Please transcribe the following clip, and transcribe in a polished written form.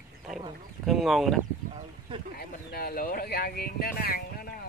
Thấy ngon rồi đó. Tại mình lựa nó ra riêng đó, nó ăn nó.